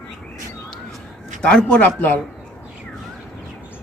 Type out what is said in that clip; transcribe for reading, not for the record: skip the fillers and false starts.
তারপর আপনার।